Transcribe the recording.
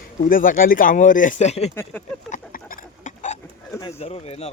उद्या सकाळी कामावर यायचं आहे. जरूर येणार.